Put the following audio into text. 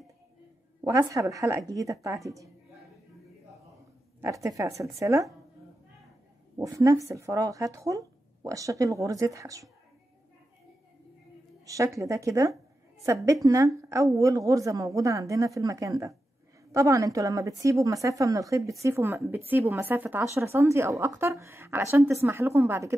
وهسحب الحلقة الجديدة بتاعتي دي، ارتفع سلسلة، وفي نفس الفراغ هدخل واشغل غرزة حشو بالشكل ده كده. ثبتنا أول غرزة موجودة عندنا في المكان ده. طبعا انتوا لما بتسيبوا مسافة من الخيط بتسيبوا مسافة 10 سنتي أو أكتر علشان تسمح لكم بعد كده.